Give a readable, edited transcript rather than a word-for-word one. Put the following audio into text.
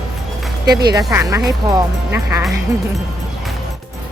เตรียมเอกสารมาให้พร้อมนะคะ